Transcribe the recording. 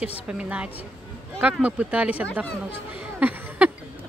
Вспоминать, как мы пытались отдохнуть.